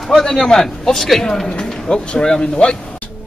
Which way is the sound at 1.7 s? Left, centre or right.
Left.